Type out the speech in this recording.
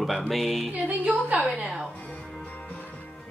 About me. Yeah, then you're going out.